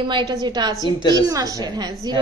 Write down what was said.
ইএমআইটা যেটা আছে 3 মাসের, হ্যাঁ, 0।